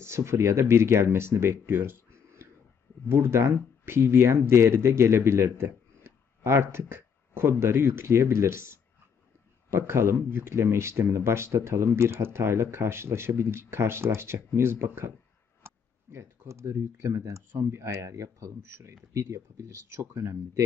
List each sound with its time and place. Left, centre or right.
0.0 s speech: right
15.6 s computer keyboard: right
16.7 s speech: right